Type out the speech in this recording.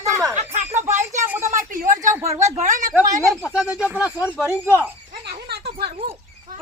આ ખાટલો ભરી જાય, હું તો માર પિયોર જાઉં, ભરવું હોય તો ભરો ને. એ પિયર પસાર દેજો, પેલા સોન ભરીને જો. એ નહીં, મારે તો ભરવું.